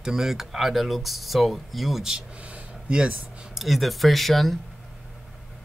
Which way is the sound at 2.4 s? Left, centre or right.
Right.